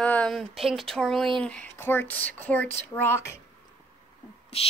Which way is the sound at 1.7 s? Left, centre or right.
Left.